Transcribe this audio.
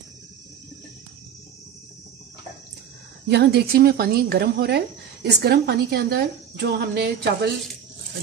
यहाँ देगची में पानी गर्म हो रहा है। इस गर्म पानी के अंदर जो हमने चावल